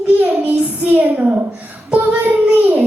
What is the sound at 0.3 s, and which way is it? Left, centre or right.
Child singing, right.